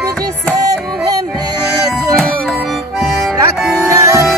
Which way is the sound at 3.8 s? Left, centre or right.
Right.